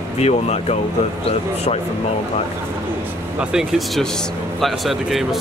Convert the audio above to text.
View on that goal, the strike from Marlon Pack? I think it's just, like I said, the game.